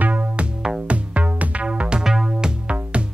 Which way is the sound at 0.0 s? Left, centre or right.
Right.